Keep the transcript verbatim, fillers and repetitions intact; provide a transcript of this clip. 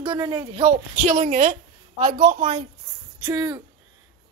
Gonna need help killing it. I got my two.